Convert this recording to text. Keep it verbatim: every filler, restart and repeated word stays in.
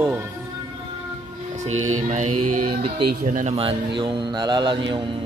Kasi may invitation na naman yung naalala niyo yung.